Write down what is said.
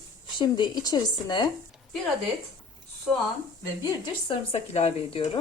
Şimdi içerisine bir adet soğan ve bir diş sarımsak ilave ediyorum.